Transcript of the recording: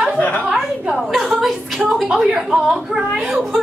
How's the party going? No, it's going. Oh, you're all crying?